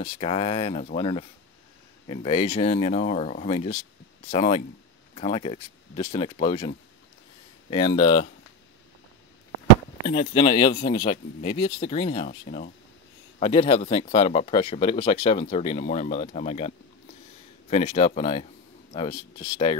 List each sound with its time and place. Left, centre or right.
0.0 s speech: left
7.7 s speech: centre
10.0 s speech: left